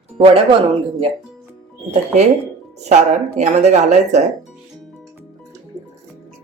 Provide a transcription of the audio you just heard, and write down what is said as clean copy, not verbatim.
वड्या बनवून घेऊया. आता हे सारण यामध्ये घालायचं आहे.